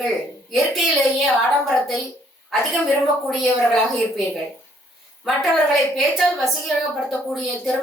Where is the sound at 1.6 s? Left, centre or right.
Centre.